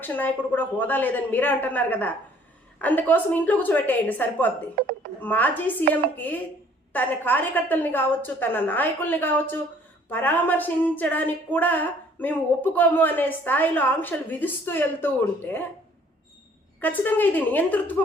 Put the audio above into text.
నాయకుడు కూడా హోదా లేదని మీరే అంటున్నారు కదా, అందుకోసం ఇంట్లో కూర్చోబెట్టేయండి, సరిపోద్ది. మాజీ సీఎంకి తన కార్యకర్తల్ని కావచ్చు, తన నాయకుల్ని కావచ్చు పరామర్శించడానికి కూడా మేము ఒప్పుకోము అనే స్థాయిలో ఆంక్షలు విధిస్తూ వెళ్తూ ఉంటే ఖచ్చితంగా ఇది నియంతృత్వ.